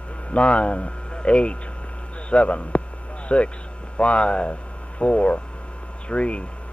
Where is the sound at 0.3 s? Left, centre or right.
Left.